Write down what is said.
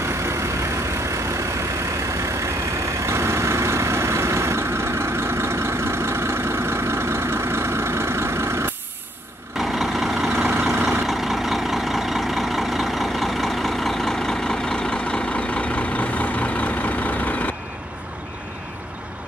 (no speech)